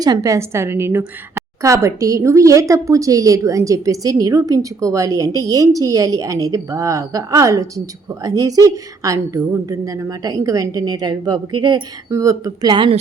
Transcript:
చంపేస్తారు నిన్ను. కాబట్టి నువ్వు ఏ తప్పు చేయలేదు అని చెప్పేసి నిరూపించుకోవాలి అంటే ఏం చేయాలి అనేది బాగా ఆలోచించుకో అనేసి అంటూ ఉంటుందన్నమాట. ఇంక వెంటనే రవిబాబుకి ప్లాన్.